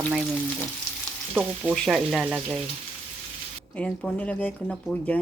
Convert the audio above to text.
May munggo. Ito ko po siya ilalagay. Ayan po, nilagay ko na po dyan.